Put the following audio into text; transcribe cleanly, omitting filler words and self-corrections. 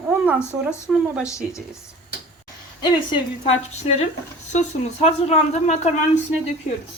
Ondan sonra sunuma başlayacağız. Evet sevgili takipçilerim, sosumuz hazırlandı. Makarnanın üstüne döküyoruz.